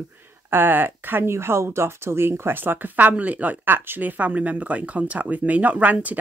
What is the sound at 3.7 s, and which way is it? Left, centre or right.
Speech, right.